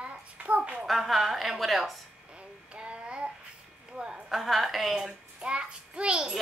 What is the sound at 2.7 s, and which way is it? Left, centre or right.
Child singing, right.